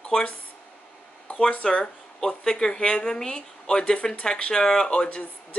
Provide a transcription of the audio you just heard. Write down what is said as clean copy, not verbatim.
coarser or thicker hair than me, or different texture, or just